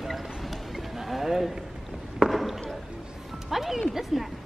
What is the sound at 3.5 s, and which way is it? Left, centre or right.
Speech, centre.